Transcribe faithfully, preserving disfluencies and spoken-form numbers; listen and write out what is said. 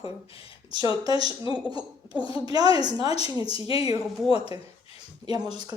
Що теж, ну, углубляє значення цієї роботи. Я можу сказати.